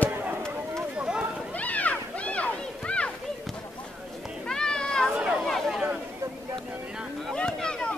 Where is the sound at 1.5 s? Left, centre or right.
Left.